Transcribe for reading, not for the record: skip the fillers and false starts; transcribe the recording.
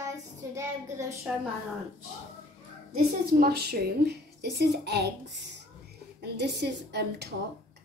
Guys, today I'm gonna show my lunch. This is mushroom, this is eggs, and this is top.